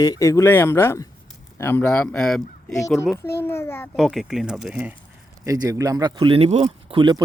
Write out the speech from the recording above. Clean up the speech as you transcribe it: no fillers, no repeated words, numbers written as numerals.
এগুলাই আমরা আমরা এ করব। ওকে, ক্লিন হবে। হ্যাঁ, এই যে এগুলো আমরা খুলে নিব, খুলে।